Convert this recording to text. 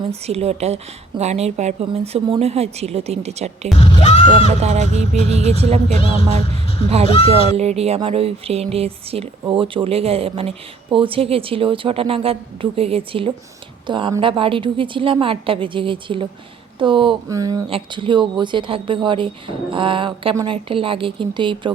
ছিল, একটা গানের পারফরমেন্সও মনে হয় ছিল 3টে 4টে। তো আমরা তার আগেই বেরিয়ে গেছিলাম, কেন আমার বাড়িতে অলরেডি আমার ওই ফ্রেন্ড এসেছিল, ও চলে মানে পৌঁছে গেছিলো, ও 6টা নাগাদ ঢুকে গেছিলো। তো আমরা বাড়ি ঢুকেছিলাম 8টা বেজে গেছিলো। তো অ্যাকচুয়ালি ও বসে থাকবে ঘরে, কেমন একটা লাগে, কিন্তু এই।